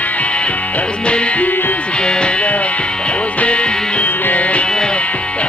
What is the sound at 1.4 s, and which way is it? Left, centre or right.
Music, left.